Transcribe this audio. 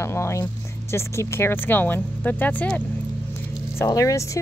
Lime, just keep carrots going. But that's it. That's all there is to